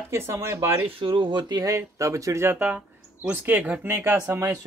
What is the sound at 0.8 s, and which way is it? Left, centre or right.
Speech, right.